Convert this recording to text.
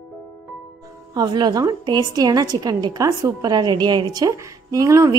அவ்வளோதான், டேஸ்டியான சிக்கன் டிக்கா சூப்பராக ரெடி ஆயிடுச்சு. நீங்களும்.